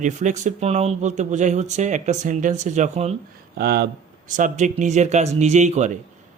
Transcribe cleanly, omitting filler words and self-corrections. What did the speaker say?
Reflexive pronoun বলতে বোঝাই হচ্ছে একটা সেন্টেন্সে যখন সাবজেক্ট নিজের কাজ নিজেই করে।